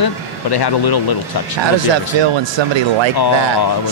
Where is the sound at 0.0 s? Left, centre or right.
Left.